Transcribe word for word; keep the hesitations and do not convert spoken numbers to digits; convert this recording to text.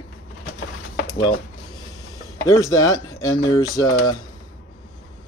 Well, there's that, and there's uh,